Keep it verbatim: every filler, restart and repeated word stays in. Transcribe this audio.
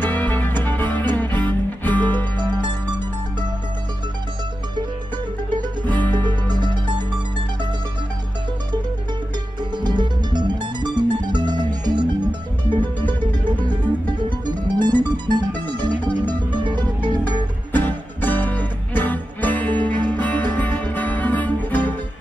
(no speech)